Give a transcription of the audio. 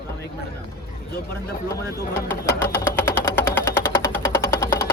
एक मिनिट थांब. जोपर्यंत फ्लो मध्ये तोपर्यंत.